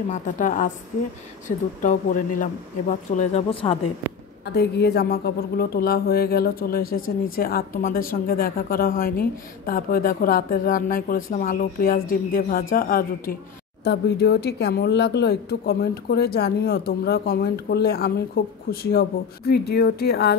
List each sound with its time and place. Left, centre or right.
0.1 s speech: left
1.8 s speech: left
4.0 s a woman's voice: centre
4.5 s speech: left